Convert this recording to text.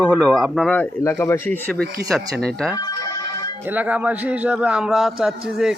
হলো আপনারা এলাকাবাসী হিসেবে কি চাচ্ছেন এটা? এলাকাবাসী হিসাবে আমরা চাচ্ছি যে।